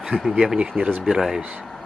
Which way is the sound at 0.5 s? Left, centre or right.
Right.